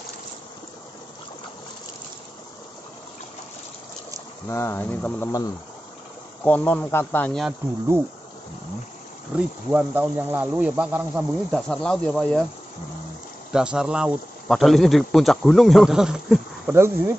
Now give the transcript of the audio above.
Nah, ini teman-teman, konon katanya dulu ribuan tahun yang lalu ya Pak, Karangsambung ini dasar laut ya Pak ya. Dasar laut. Padahal ini di puncak gunung ya. Padahal di sini.